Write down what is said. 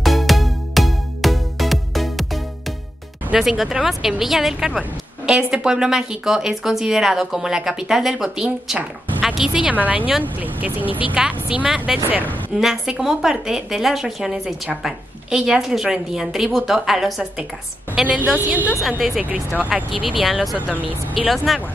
Nos encontramos en Villa del Carbón. Este pueblo mágico es considerado como la capital del botín charro. Aquí se llamaba Ñontle, que significa cima del cerro. Nace como parte de las regiones de Chiapan. Ellas les rendían tributo a los aztecas. En el 200 a.C. aquí vivían los otomís y los nahuas.